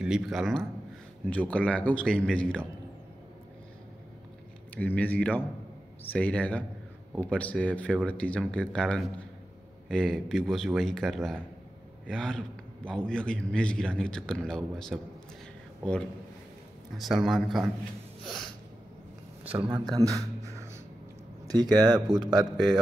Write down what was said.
Clip निकालना, joker लगा के उसका इमेज गिराओ, इमेज गिराओ, सही रहेगा। ऊपर से फेवरेटिज्म के कारण ये बिग बॉस भी वही कर रहा है यार। बाबू भैया का इमेज गिराने के चक्कर में लगा हुआ है सब। और सलमान खान ठीक है, फुटपाथ पे।